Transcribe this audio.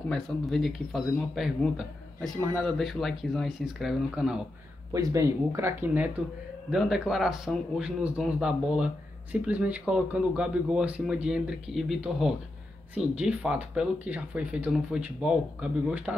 Começando o vídeo aqui fazendo uma pergunta, mas se mais nada deixa o likezão e se inscreve no canal. Pois bem, o craque Neto deu uma declaração hoje nos Donos da Bola, simplesmente colocando o Gabigol acima de Endrick e Vitor Roque. Sim, de fato, pelo que já foi feito no futebol, o Gabigol está